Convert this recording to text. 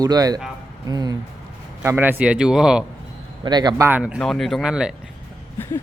ด้วย ครับ ถ้าไม่ได้เสียจูก็ไม่ได้กลับบ้านนอนอยู่ตรงนั้นแหละ